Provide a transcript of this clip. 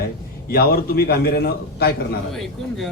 यावर तुम्ही गांभीर्यानं काय करणार आहात? ऐकून घ्या.